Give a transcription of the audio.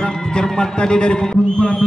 Cermat tadi dari pelan.